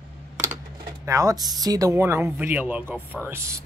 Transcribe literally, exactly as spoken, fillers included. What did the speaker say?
Now let's see the Warner Home Video logo first.